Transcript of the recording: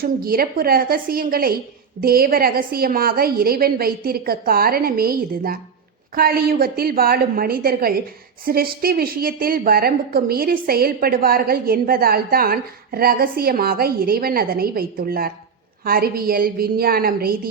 இறப்பு ரகசியங்களை தேவ ரகசியமாக இறைவன் வைத்திருக்க காரணமே இதுதான். கலியுகத்தில் வாழும் மனிதர்கள் சிருஷ்டி விஷயத்தில் வரம்புக்கு மீறி செயல்படுவார்கள் என்பதால் தான் ரகசியமாக இறைவன் அதனை வைத்துள்ளார். அறிவியல் விஞ்ஞானம் ரீதி.